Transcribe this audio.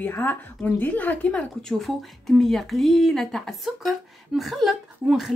وعاء وندير لها كيما راكم تشوفوا كمية قليله تاع السكر، نخلط ونخلي.